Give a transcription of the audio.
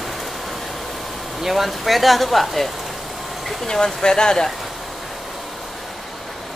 Penyewaan sepeda tuh, Pak. Itu penyewaan sepeda ada.